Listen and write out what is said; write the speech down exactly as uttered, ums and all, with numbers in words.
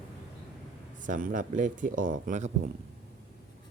สำหรับเลขที่ออกนะครับผม